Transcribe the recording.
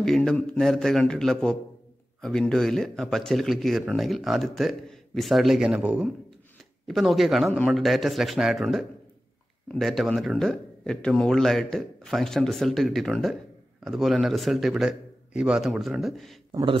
വീണ്ടും നേരത്തെ കണ്ടിട്ടുള്ള പോപ്പ് വിൻഡോയിൽ ആ പച്ചയിൽ ക്ലിക്ക് ചെയ്തിട്ടുണ്ടെങ്കിൽ ആദ്യത്തെ വിസാർഡിലേക്ക് തന്നെ പോകും. ഇപ്പോൾ നോക്കിയാൽ കാണാം നമ്മുടെ ഡാറ്റ സെലക്ഷൻ ആയിട്ടുണ്ട്, ഡാറ്റ വന്നിട്ടുണ്ട്. ഏറ്റവും മുകളിലായിട്ട് ഫങ്ഷൻ റിസൾട്ട് കിട്ടിയിട്ടുണ്ട്. അതുപോലെ തന്നെ റിസൾട്ട് ഇവിടെ ഈ ഭാഗത്തും കൊടുത്തിട്ടുണ്ട്. നമ്മുടെ.